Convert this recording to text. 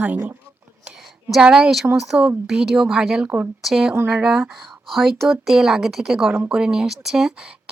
হয়নি। যারা এই সমস্ত ভিডিও ভাইরাল করছে ওনারা হয়তো তেল আগে থেকে গরম করে নিয়ে এসছে।